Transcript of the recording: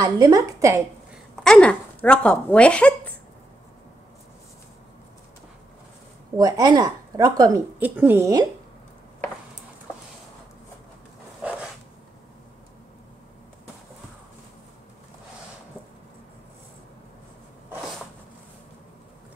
أعلمك تعد. أنا رقم 1 وأنا رقمي 2.